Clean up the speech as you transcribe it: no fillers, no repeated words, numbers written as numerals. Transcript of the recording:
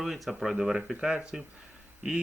Пройде верифікацію. І